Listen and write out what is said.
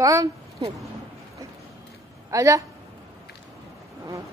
आजा।